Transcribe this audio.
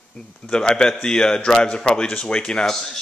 I bet the drives are probably just waking up.